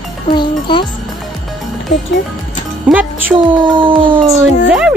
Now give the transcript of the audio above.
Uranus, Pluto, Neptune. Very